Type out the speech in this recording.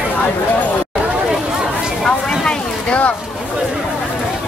เอาไว้ให้อยู่เด้อ